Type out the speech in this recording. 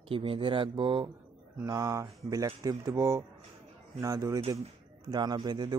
কি বেঁধে রাখবো, না ব্ল্যাক টেপ দেবো, না দড়িতে ডানা বেঁধে দেবো।